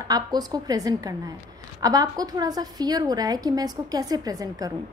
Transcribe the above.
आपको उसको प्रेजेंट करना है। अब आपको थोड़ा सा फियर हो रहा है कि मैं इसको कैसे प्रेजेंट करूं।